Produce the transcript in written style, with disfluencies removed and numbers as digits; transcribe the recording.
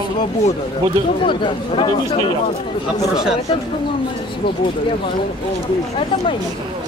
Свобода. Буде вічно я. За Порошенка. Свобода. Это мои.